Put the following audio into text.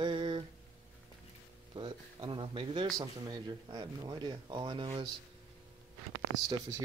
There. But I don't know, maybe there's something major. I have no idea. All I know is this stuff is here.